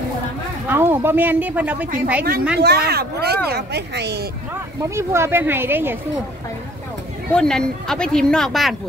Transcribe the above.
เอา บ่แม่นเด้ เพิ่นเอาไปถิ่มไผถิ่มมันตัว ผู้ใดสิเอาไปให้ บ่มีผู้เอาไปให้เด้ เยซู พุ่นนั่นเอาไปถิ่มนอกบ้านพุ้น